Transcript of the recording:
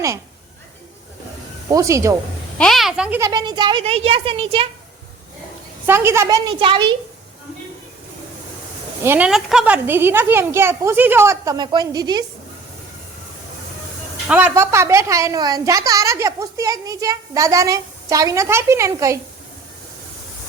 ને પૂછી જવું. હે, સંગીતાબેન ની ચાવી દઈ ગયા છે નીચે? સંગીતાબેન ની ચાવી એને નથી ખબર, દીધી નથી એમ કે. પૂછી જોવો તમે કોઈને દીધીશ? અમાર પપ્પા બેઠા એનો જાતો. આરાધ્યા, પૂછતી જ નીચે દાદાને, ચાવી નથી આપી ને એને કઈ.